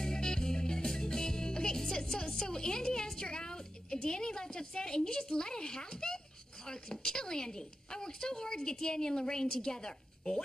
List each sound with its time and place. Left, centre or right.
0.0 s music: centre
1.8 s a woman's voice: centre